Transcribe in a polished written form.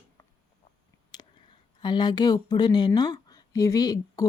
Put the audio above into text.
అలాగే ఇప్పుడు నేను ఇవి.